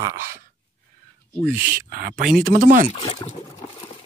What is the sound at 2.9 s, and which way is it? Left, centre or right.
Speech, left.